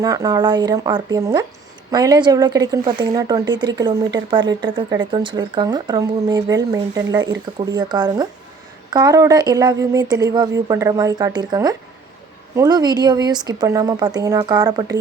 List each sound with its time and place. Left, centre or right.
0.0 s speech: centre